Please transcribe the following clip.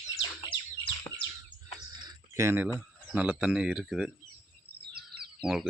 கேணியில் நல்ல தண்ணி இருக்குது உங்களுக்கு.